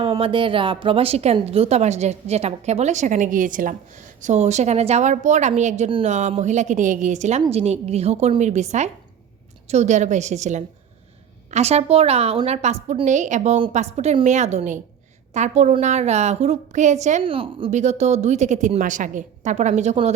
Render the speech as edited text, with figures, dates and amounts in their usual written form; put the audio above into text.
আমাদের প্রবাসী কেন্দ্র দূতাবাস যেটাকে বলে সেখানে গিয়েছিলাম। সো সেখানে যাওয়ার পর আমি একজন মহিলাকে নিয়ে গিয়েছিলাম যিনি গৃহকর্মীর ভিসায় সৌদি আরবে এসেছিলেন। আসার পর ওনার পাসপোর্ট নেই এবং পাসপোর্টের মেয়াদও নেই। তারপর ওনার হুরুপ খেয়েছেন বিগত 2 থেকে 3 মাস আগে। তারপর আমি যখন ওদের